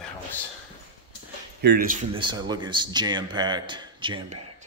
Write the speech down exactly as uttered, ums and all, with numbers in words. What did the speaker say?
House. Here it is from this side. Look, it's jam-packed, jam-packed.